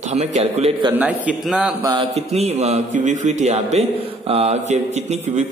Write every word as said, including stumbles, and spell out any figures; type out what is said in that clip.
तो हमें कैलकुलेट करना है कितना आ, कितनी क्यूबिक फीट यहाँ पे आ, कितनी क्यूबिक।